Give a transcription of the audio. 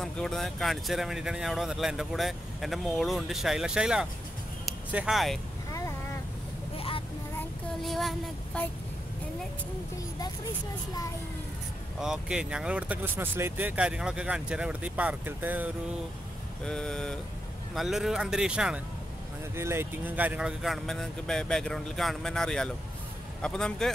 നമുക്ക് ഇവിടെ കാണിച്ചു തരാൻ വേണ്ടിയിട്ടാണ് ഞാൻ ഇവിടെ വന്നിട്ടുള്ളത്. എന്റെ കൂടെ എന്റെ മോളും ഉണ്ട്, Shaila. Shaila, say hi. Hello, we're at Naranco Liwanag Park and let's enjoy the Christmas lights. Okay, ഞങ്ങൾ ഇവിടുത്തെ ക്രിസ്മസ് ലൈറ്റ് കാര്യങ്ങളൊക്കെ കാണിച്ചു തരാം. ഇവിടുത്തെ ഈ പാർക്കിലത്തെ ഒരു നല്ലൊരു അന്തരീക്ഷമാണ്. നിങ്ങൾക്ക് ലൈറ്റിങ്ങും കാര്യങ്ങളൊക്കെ കാണുമ്പോൾ നിങ്ങൾക്ക് ബാക്ക്ഗ്രൗണ്ടിൽ കാണുമ്പോൾ തന്നെ അറിയാലോ. അപ്പോൾ നമുക്ക്